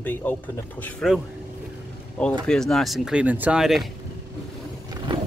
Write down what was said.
Be open and push through. All appears nice and clean and tidy.